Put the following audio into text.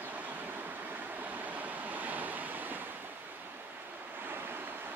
(no speech)